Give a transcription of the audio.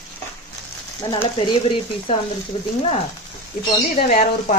நல்லா பெரிய பெரிய பீஸாக வந்துருச்சு பார்த்தீங்களா? இப்போ வந்து இதை வேற ஒரு